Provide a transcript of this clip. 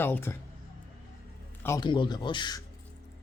6. Altın gol de boş.